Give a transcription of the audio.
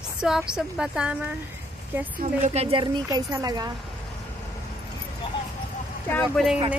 सो आप सब बताना कैसे हम लोग का जर्नी कैसा लगा, क्या बोलेंगे।